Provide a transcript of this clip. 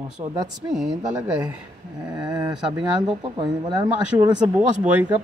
So that's me, yun talaga eh. Sabi nga ng doktor ko, wala namang assurance sa bukas, buhay ka.